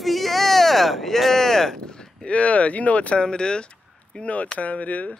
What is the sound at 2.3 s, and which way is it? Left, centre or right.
Speech, left.